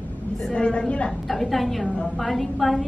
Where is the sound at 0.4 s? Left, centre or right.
Centre.